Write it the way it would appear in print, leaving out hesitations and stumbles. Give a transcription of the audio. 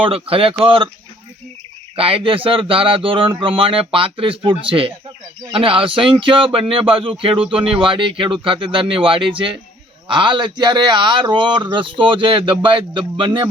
ખરેખર કાયદેસર ધારાધોરણ પ્રમાણે 35 ફૂટ છે અને અસંખ્ય બંને બાજુ ખેડૂતોની વાડી, ખેડૂત ખાતેદારની વાડી છે. હાલ અત્યારે આ રોડ રસ્તો જે દબાઈ બંને.